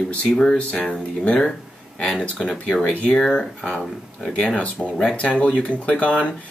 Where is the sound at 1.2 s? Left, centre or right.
Left.